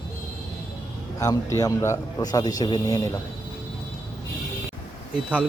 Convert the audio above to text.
আমটি আমরা প্রসাদ হিসেবে নিয়ে নিলাম। এই থাল।